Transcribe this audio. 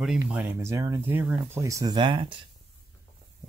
Everybody, my name is Aaron, and today we're going to place that.